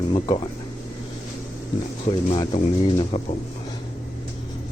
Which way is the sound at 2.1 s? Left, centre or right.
Left.